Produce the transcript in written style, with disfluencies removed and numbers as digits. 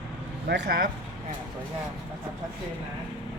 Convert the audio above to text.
นะครับสวยงามนะครับชัดเจนนะ